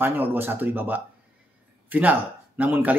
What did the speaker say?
Spanyol 2-1 di babak final. Namun kali